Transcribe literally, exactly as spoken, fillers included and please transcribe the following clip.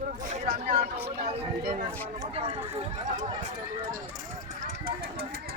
మీరు అన్ని ఆటో.